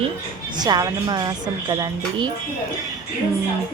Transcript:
శ్రావణ మాసం కదండి.